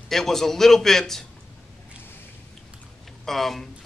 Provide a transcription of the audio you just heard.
It was a little bit.